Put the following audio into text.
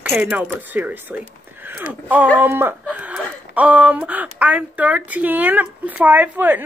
Okay, no, but seriously. I'm 13, 5 foot.